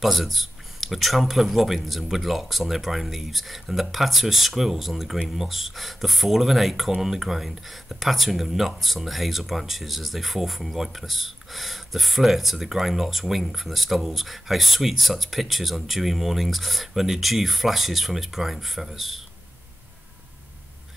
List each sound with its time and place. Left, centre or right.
0.0 s speech: centre